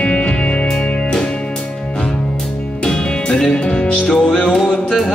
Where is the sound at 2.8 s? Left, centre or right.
Centre.